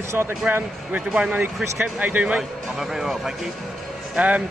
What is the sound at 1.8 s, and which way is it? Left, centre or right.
Speech, right.